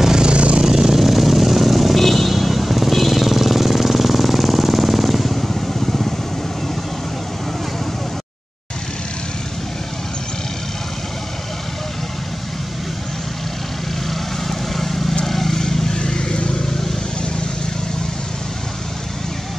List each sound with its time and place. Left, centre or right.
0.2 s vehicle: right
0.6 s vehicle: centre
14.1 s vehicle: centre
16.0 s vehicle: left